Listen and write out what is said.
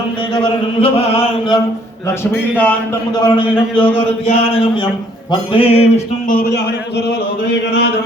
మేఘవర్ణం శుభాంగం లక్ష్మీకాంతం గవర్ణీనం యోగవిద్యానగమ్యం వందే విష్ణుం భవభయహరం సర్వలోకైకనాథం.